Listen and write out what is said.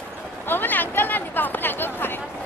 我们两个，那你把我们两个拍。